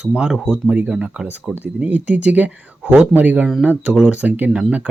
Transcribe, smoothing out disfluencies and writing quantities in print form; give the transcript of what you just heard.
ಸುಮಾರು ಹೋತ್ಮರಿಗಳನ್ನ ಕಳಿಸ್ಕೊಡ್ತಿದ್ದೀನಿ. ಇತ್ತೀಚೆಗೆ ಹೋತ್ಮರಿಗಳನ್ನ ತಗೊಳ್ಳೋರ ಸಂಖ್ಯೆ ನನ್ನ.